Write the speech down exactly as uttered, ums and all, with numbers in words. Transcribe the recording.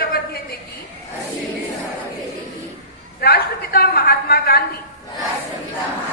शपथ घेते की राष्ट्रपिता महात्मा गांधी.